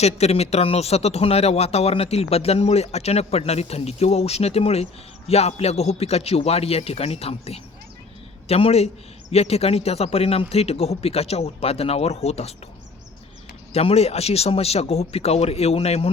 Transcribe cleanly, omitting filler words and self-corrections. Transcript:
शेतकरी मित्रांनो, सतत होणाऱ्या वातावरणातील बदलांमुळे अचानक पडणारी थंडी किंवा उष्णतेमुळे या आपल्या गहू पिकाची वाढ या ठिकाणी थांबते. त्यामुळे या ठिकाणी त्याचा परिणाम थेट गहू पिकाच्या उत्पादनावर होत असतो. त्यामुळे अशी समस्या गहू पिकावर येऊ नये म्हणून.